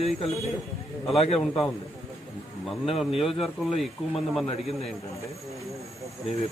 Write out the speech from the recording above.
కలిపి అలాగే ఉంటా ఉంది. మన నియోజకవర్గంలో ఎక్కువ మంది మన అడిగింది ఏంటంటే, మేము.